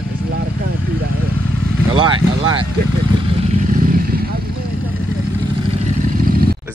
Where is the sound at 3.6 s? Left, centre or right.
Right.